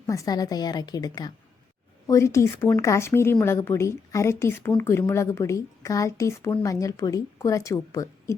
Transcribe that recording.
മസാല തയ്യാറാക്കിയെടുക്കാം. 1 ടീസ്പൂൺ കാശ്മീരി മുളക് പൊടി, 1/2 ടീസ്പൂൺ കുരുമുളക് പൊടി, 1/4 ടീസ്പൂൺ മഞ്ഞൾപ്പൊടി, കുറച്ച് ഉപ്പ്.